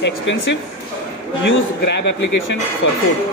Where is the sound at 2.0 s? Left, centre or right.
Left.